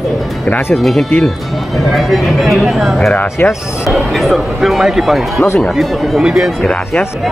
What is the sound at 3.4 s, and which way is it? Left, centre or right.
Speech, left.